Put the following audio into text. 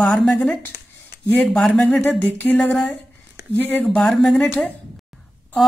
Bar magnet, ये एक bar magnet है, देख के ही लग रहा है ये एक बार मैग्नेट है।